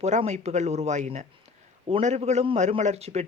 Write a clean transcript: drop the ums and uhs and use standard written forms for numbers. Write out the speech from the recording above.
புற அமைப்புகள் உருவாயின. உணர்வுகளும் மறுமலர்ச்சி.